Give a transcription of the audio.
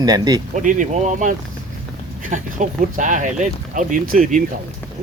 แน่นดี เพราะดินนี่ผมเอามา เขาขุดสาให้เลยเอาดินซื้อดินเขา